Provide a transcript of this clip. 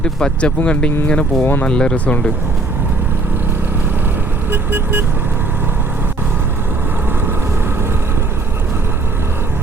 പച്ചപ്പും കണ്ട് ഇങ്ങനെ പോകാൻ നല്ല രസമുണ്ട്.